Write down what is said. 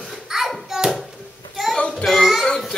Auto, auto.